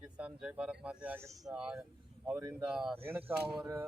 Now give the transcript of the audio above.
ಕಿಸಾನ್ ಜೈ ಭಾರತ್ ಮಾತೆ ಆಗಿರ್ತ ಅವರಿಂದ ರೇಣುಕಾ ಅವರ.